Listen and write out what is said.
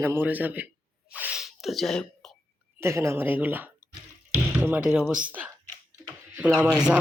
মরে যাবে। তো যাই হোক, দেখেন আমার এগুলা মাটির অবস্থা, এগুলো আমার।